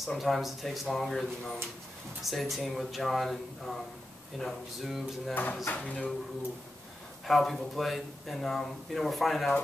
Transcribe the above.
Sometimes it takes longer than, say, a team with John and, you know, Zoobs and them, because we knew how people played. And, you know, we're finding out.